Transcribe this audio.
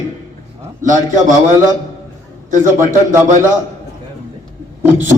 लाडक्या भावाला त्याचं बटन दाबायला उत्सुक.